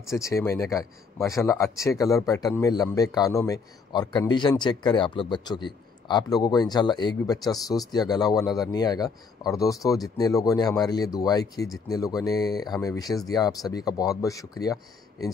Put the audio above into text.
से 6 महीने का है। माशाल्लाह अच्छे कलर पैटर्न में, लंबे कानों में, और कंडीशन चेक करें आप लोग बच्चों की। आप लोगों को इंशाल्लाह एक भी बच्चा सुस्त या गला हुआ नज़र नहीं आएगा। और दोस्तों, जितने लोगों ने हमारे लिए दुआएं की, जितने लोगों ने हमें विशेष दिया, आप सभी का बहुत बहुत शुक्रिया।